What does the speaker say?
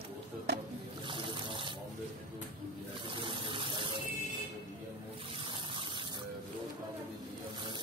Poster for Major Bombay to United DMO, growth of the GMO.